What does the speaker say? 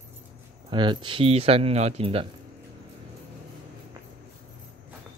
还有73高进站。